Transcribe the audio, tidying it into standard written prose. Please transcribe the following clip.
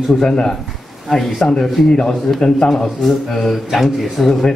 出身的。那以上的毕老师跟张老师的讲解是非。